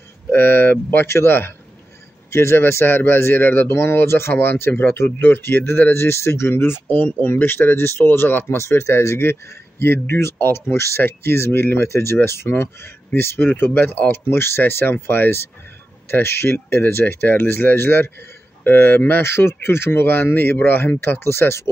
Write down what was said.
Bakıda gecə və səhər bəzi yerlərdə duman olacaq. Havanın temperaturu 4-7 dərəcə isti, gündüz 10-15 dərəcə isti olacaq. Atmosfer təzyiqi 768 mm civə sütunu, nisbi rütubət 60-80% təşkil edəcək, dəyərli izləyicilər. Məşhur türk müğənni İbrahim Tatlıses.